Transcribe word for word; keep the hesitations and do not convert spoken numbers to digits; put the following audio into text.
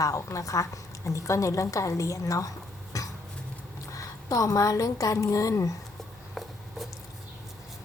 านะคะ อันนี้ก็ในเรื่องการเรียนเนาะ ต่อมาเรื่องการเงิน